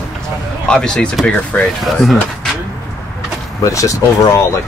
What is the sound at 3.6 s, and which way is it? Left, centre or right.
Speech, left.